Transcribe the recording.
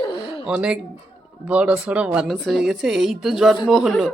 অনেক বড় সড়ো মানুষ হয়ে গেছে, এই তো জন্ম হলো।